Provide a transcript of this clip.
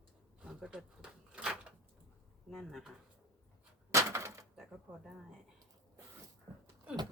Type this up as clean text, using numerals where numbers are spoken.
มันก็จะ แน่นนะคะ แต่ก็พอได้